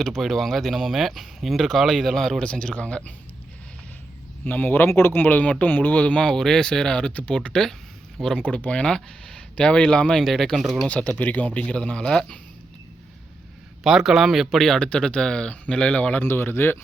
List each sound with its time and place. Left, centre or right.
0.0 s speech: centre
2.4 s speech: centre
4.4 s speech: left; by 7.1 s centre
7.1 s speech: left
7.3 s speech: centre
8.4 s speech: left; by 10.8 s centre
10.8 s speech: left
11.8 s speech: centre
13.8 s speech: centre
14.6 s speech: centre
16.2 s speech: left